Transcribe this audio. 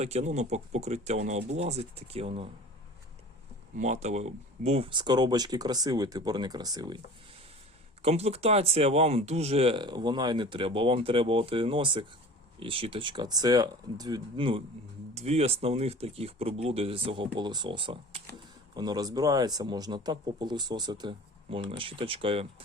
Таке, ну, воно покриття воно облазить, таке воно матове. Був з коробочки красивий, тепер не красивий. Комплектація вам дуже вона і не треба. Вам треба от і носик і щіточка. Це дві, ну, дві основних таких приблуди для цього пилососа. Воно розбирається, можна так попилососити, можна щіточкою.